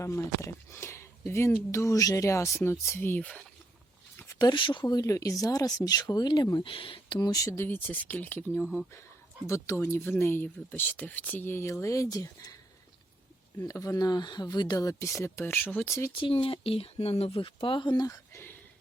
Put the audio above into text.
Метри. Він дуже рясно цвів в першу хвилю і зараз між хвилями, тому що дивіться, скільки в нього бутонів, в неї, вибачте, в цієї леді. Вона видала після першого цвітіння і на нових пагонах.